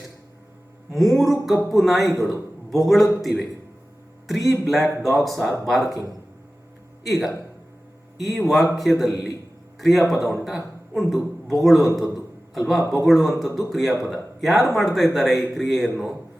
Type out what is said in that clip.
ಮೂರು ಕಪ್ಪು ನಾಯಿಗಳು ಬೊಗಳುತ್ತಿವೆ. Three black dogs are barking. ಈಗ ಈ ವಾಕ್ಯದಲ್ಲಿ ಕ್ರಿಯಾಪದ ಉಂಟಾ? ಉಂಟು, ಬೊಗಳುವಂಥದ್ದು ಅಲ್ವಾ? ಬೊಗಳುವಂಥದ್ದು ಕ್ರಿಯಾಪದ. ಯಾರು ಮಾಡ್ತಾ ಇದ್ದಾರೆ ಈ ಕ್ರಿಯೆಯನ್ನು?